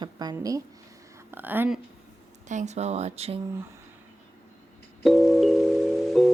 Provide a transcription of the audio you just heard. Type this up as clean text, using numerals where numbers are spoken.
చెప్పండి. And thanks for watching.